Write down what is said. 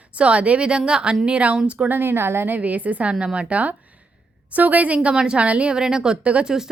So అదే విధంగా అన్ని రౌండ్స్ కూడా నేను అలానే వేసేసాను అన్నమాట. సో గైజ్, ఇంకా మన ఛానల్ని ఎవరైనా కొత్తగా చూస్తూ